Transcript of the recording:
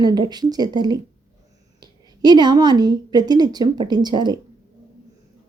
రక్షించే తల్లి. ఈ నామాన్ని ప్రతినిత్యం పఠించాలి.